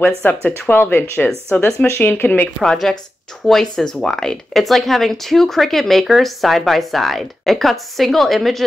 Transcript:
Widths up to 12 inches, so this machine can make projects twice as wide. It's like having two Cricut Makers side by side. It cuts single images.